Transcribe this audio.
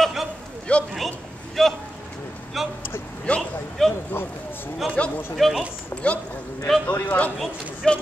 よっよっよっよっよっよっよっ。通りは。